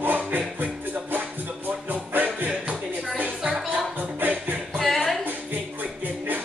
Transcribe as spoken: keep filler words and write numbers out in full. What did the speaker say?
Quick to the point, to the point, no faking. Turn in a circle. Head. Get quick and nimble.